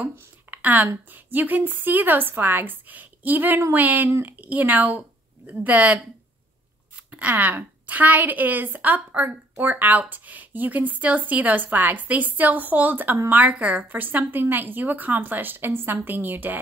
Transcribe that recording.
You can see those flags even when, you know, the tide is up or out. You can still see those flags. They still hold a marker for something that you accomplished and something you did.